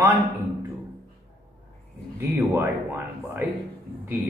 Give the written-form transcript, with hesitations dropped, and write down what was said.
1 into dy1 by dx.